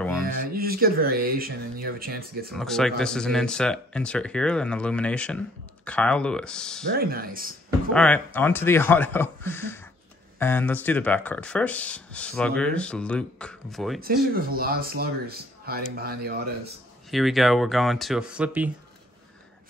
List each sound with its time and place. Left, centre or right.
0.2 s speech: right
2.5 s speech: centre
7.0 s speech: right
7.9 s speech: centre
14.3 s speech: right
17.1 s speech: centre